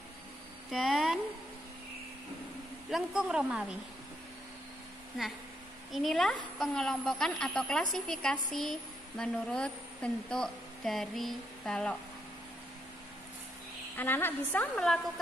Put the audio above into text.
Dan lengkung Romawi. Nah, inilah pengelompokan atau klasifikasi menurut bentuk dari balok. Anak-anak bisa melakukan.